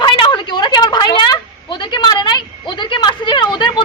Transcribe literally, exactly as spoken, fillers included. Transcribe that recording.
ভাই না হলে কি ওরা কি আমার ভাই না? ওদেরকে মারে নাই? ওদেরকে মারছে যে ওদের।